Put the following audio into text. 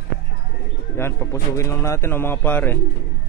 Yan, papusugin lang natin oh mga pare.